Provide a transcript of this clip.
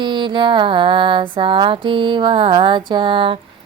दिल्यासाठी वाचा.